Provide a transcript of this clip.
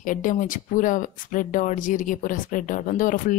ಎಡ್ಡೆ ಮುಂಚಿ ಪೂರ ಸ್ಪ್ರೆಡ್ ಆವಡ್, ಜೀರಿಗೆ ಪೂರ ಸ್ಪ್ರೆಡ್ ಆವಡ್ ಪಂದ್ ಒರ ಫುಲ್.